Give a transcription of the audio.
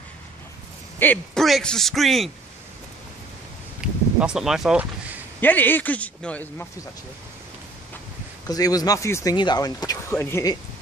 It breaks the screen. That's not my fault. Yeah, it is, because no, it was Matthew's actually. Because it was Matthew's thingy that I went and hit it.